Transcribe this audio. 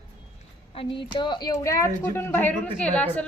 आणि इथं एवढ्या आत कुठून बाहेरूनच गेला असेल.